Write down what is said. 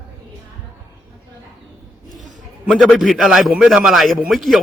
มันจะไปผิดอะไร ผมไม่ทำอะไร ผมไม่เกี่ยว